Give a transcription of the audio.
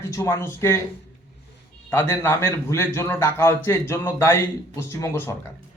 কিছু মানুষকে তাদের নামের ভুলের জন্য ডাকা হচ্ছে, এর জন্য দায়ী পশ্চিমবঙ্গ সরকার।